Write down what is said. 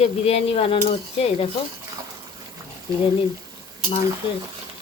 বিরিয়ানি বানানো হচ্ছে, এই দেখো বিরিয়ানির মাংসের।